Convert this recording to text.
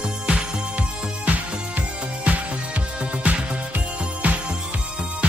(no speech)